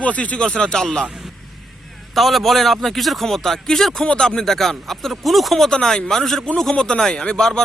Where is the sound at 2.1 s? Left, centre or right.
Centre.